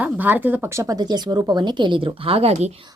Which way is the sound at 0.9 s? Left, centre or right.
Right.